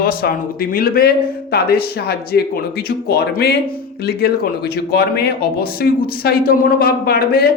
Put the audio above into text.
সহানুভূতি মিলবে। তাদের সাহায্যে কোনো কিছু কর্মে, লিগেল কোনো কিছু কর্মে অবশ্যই উৎসাহিত মনোভাব বাড়বে।